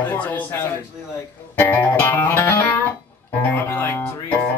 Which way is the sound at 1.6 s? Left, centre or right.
Left.